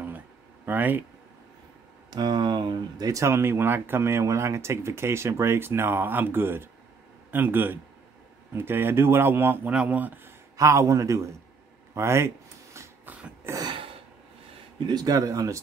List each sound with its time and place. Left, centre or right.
0.7 s speech: right
2.0 s speech: right
3.3 s speech: right
9.7 s speech: centre
10.6 s a man's voice: right
14.9 s speech: right